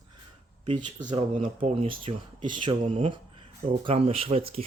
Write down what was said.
Піч зроблена повністю із чавуну руками шведських.